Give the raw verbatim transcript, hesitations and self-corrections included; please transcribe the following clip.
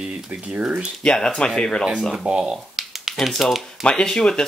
The gears. Yeah, that's my favorite also. and, And the ball. And so my issue with this